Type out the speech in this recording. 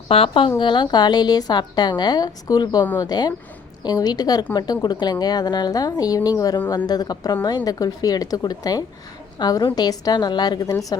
பாப்பாங்கெல்லாம் காலையிலேயே சாப்பிட்டாங்க ஸ்கூல் போகும்போது. எங்கள் வீட்டுக்காருக்கு மட்டும் கொடுக்கலங்க. அதனால தான் ஈவினிங் வந்ததுக்கப்புறமா இந்த குல்ஃபி எடுத்து கொடுத்தேன். அவரும் டேஸ்ட்டாக நல்லா இருக்குதுன்னு சொன்னாங்க.